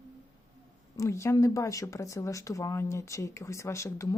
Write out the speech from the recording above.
Ну, я не бачу працевлаштування чи якихось ваших думок.